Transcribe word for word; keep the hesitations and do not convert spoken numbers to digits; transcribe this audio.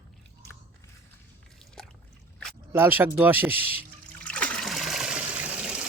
লাল শাক ধোয়া শেষ।